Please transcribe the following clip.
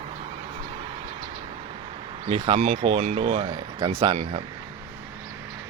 มีค้ำบังโคลนด้วยกันสั่นครับ